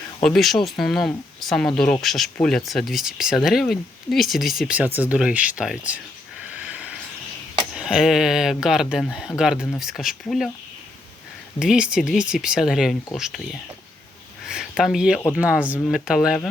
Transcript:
Обійшов в основному сама дорогша шпуля — це 250 гривень. 200-250 це з дорогих вважаються. Гарденовська шпуля 200-250 гривень коштує. Там є одна з металевим.